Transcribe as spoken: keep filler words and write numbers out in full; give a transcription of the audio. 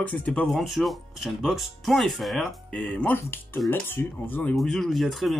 N'hésitez pas à vous rendre sur chantbox point F R. Et moi, je vous quitte là-dessus en faisant des gros bisous. Je vous dis à très bientôt.